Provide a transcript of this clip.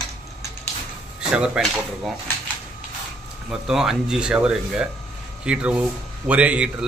Shower point போட்டிருக்கோம். மொத்தம் 5 shower இங்கே. ஹீட்ரு ஒரே ஹீட்டரில்.